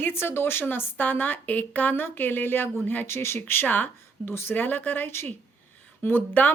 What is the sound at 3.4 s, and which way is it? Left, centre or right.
Speech, left.